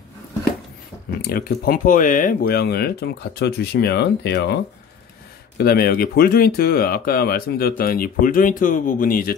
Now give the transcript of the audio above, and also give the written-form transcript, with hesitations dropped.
이렇게 범퍼의 모양을 좀 갖춰 주시면 돼요. 그 다음에 여기 볼 조인트, 아까 말씀드렸던 이 볼 조인트 부분이 이제